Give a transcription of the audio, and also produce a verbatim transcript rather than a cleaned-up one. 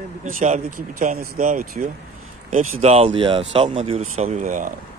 İçerideki bir tanesi daha ötüyor. Hepsi dağıldı ya. Salma diyoruz, salıyor ya.